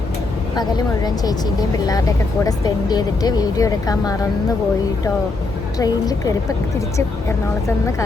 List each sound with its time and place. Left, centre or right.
0.5 s speech: centre
2.4 s speech: centre
5.7 s speech: centre